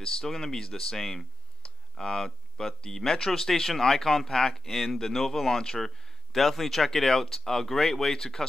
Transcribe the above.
It's still going to be the same. But the Metro Station icon pack in the Nova Launcher, definitely check it out. A great way to